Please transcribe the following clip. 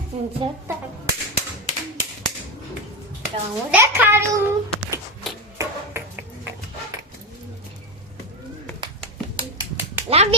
તો હું દેખાડું. લાગી.